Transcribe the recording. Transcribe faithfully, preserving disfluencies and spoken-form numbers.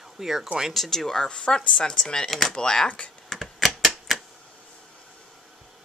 We are going to do our front sentiment in the black.